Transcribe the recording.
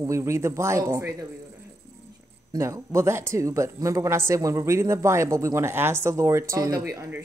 When we read the Bible. Oh, pray that we go to heaven. No, well, that too. But remember when I said when we're reading the Bible, we want to ask the Lord to. Oh, that we understand.